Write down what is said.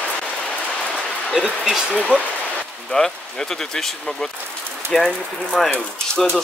Это 2007 год? Да, это 2007 год. Я не понимаю, что я должен